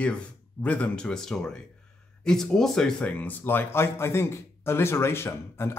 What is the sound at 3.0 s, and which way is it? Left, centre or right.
Speech, left.